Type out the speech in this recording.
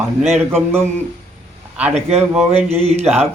അന്നേരക്കൊന്നും അടയ്ക്കുകയും പോവുകയും ചെയ്യില്ല.